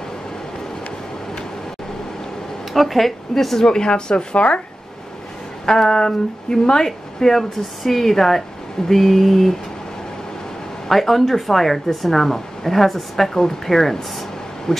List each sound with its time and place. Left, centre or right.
2.7 s speech: centre
3.6 s speech: left
5.7 s speech: left
7.2 s speech: centre
10.9 s speech: centre; by 14.8 s left